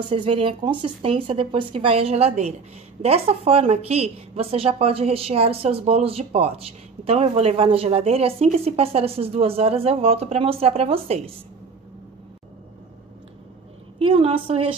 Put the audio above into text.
Vocês verem a consistência depois que vai à geladeira. Dessa forma aqui, você já pode rechear os seus bolos de pote. Então, eu vou levar na geladeira e assim que se passar essas 2 horas, eu volto para mostrar para vocês. E o nosso recheio